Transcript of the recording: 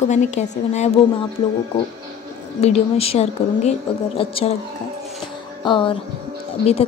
मैंने कैसे बनाया वो मैं आप लोगों को वीडियो में शेयर करूँगी, अगर अच्छा लगता है। और अभी तक।